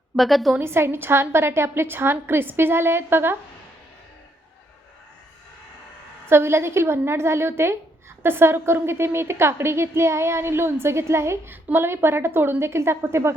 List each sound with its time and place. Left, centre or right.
0.2 s a woman's voice: centre
0.6 s a woman's voice: right
6.2 s a woman's voice: right